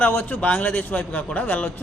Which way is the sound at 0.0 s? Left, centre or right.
Left.